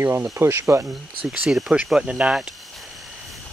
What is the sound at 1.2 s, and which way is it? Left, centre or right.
Speech, centre.